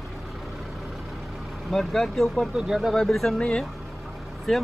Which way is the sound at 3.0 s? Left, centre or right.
Centre.